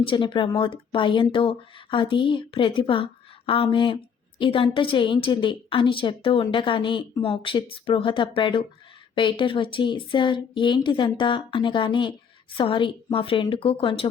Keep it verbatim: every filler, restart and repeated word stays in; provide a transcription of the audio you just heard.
ప్రమోద్ భయంతో అది ప్రతిభ, ఆమె ఇదంతా చేయించింది అని చెప్తూ ఉండగానే మోక్షిత్ స్పృహ తప్పాడు. వెయిటర్ వచ్చి సార్ ఏంటిదంతా అనగానే, సారీ మా ఫ్రెండ్కు కొంచెం.